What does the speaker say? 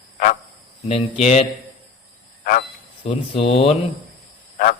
ครับ 17 ครับ 00 ครับ